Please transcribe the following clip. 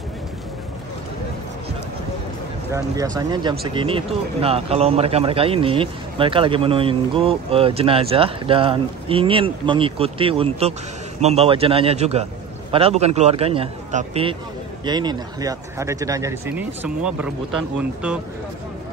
Dan biasanya jam segini itu, nah kalau mereka-mereka ini, mereka lagi menunggu jenazah dan ingin mengikuti untuk membawa jenazahnya juga. Padahal bukan keluarganya, tapi ya ini nih, lihat ada jenazah di sini, semua berebutan untuk.